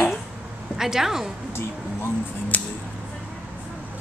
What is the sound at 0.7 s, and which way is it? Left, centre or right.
Speech, centre.